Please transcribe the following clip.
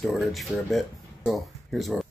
Storage for a bit. So here's where.